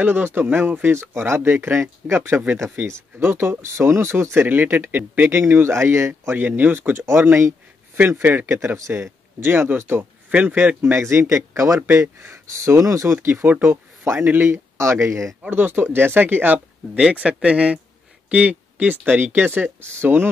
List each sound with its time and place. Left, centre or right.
0.0 s speech: right
5.5 s speech: right
6.3 s speech: right
8.5 s speech: right
15.5 s speech: right
17.1 s speech: centre